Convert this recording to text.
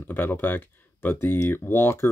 a battle pack. But the Walker